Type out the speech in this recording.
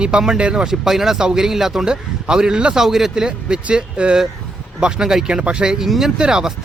പമ്പുണ്ടായിരുന്നു, പക്ഷേ ഇപ്പം അതിനുള്ള സൗകര്യം ഇല്ലാത്തതുകൊണ്ട് അവരുള്ള സൗകര്യത്തിൽ വെച്ച് ഭക്ഷണം കഴിക്കുകയാണ്. പക്ഷേ ഇങ്ങനത്തെ ഒരു അവസ്ഥ.